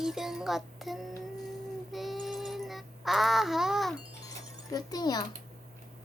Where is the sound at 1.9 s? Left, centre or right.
Centre.